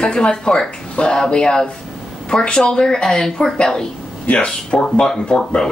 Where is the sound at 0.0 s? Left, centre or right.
Left.